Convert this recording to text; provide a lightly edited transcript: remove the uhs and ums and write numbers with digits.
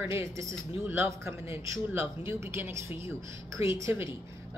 It is, this is new love coming in, true love, new beginnings for you, creativity.